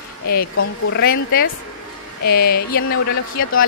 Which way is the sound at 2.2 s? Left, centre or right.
Left.